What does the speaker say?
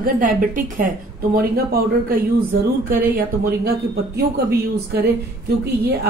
अगर डायबिटिक है तो मोरिंगा पाउडर का यूज जरूर करें, या तो मोरिंगा की पत्तियों का भी यूज करें, क्योंकि ये